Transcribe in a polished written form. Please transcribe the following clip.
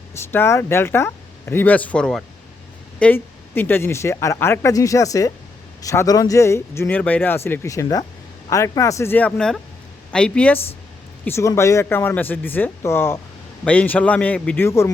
Star, delta, reverse forward, এই তিনটা জিনিসে। আর আরেকটা জিনিসে আছে, সাধারণ যে জুনিয়র বাইরে আছে ইলেকট্রিশিয়ানরা, আরেকটা আছে যে আপনার আইপিএস। কিছুক্ষণ ভাইও একটা আমার মেসেজ দিছে, তো ভাই ইনশাল্লাহ আমি ভিডিও করবো।